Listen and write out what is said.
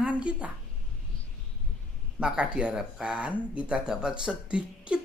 Kita. Maka diharapkan kita dapat sedikit.